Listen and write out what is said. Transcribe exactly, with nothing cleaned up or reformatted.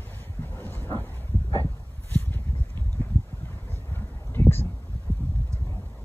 Dixon.